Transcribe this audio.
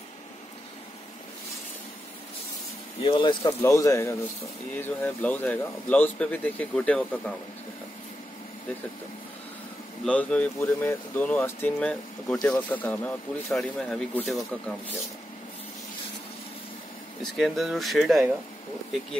ये वाला इसका ब्लाउज आएगा दोस्तों, ये जो है ब्लाउज आएगा। ब्लाउज पे भी देखिए गोटे वर्क का काम है इसके साथ, देख सकते हो। ब्लाउज में भी पूरे में दोनों आस्तीन में गोटे वर्क का काम है और पूरी साड़ी में हैवी गोटे वर्क का काम किया हुआ है। इसके अंदर जो शेड आएगा वो एक ये।